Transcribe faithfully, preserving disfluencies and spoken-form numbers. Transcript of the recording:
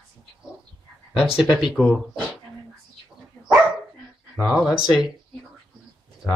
Vem si, Pepíku. No, vem si.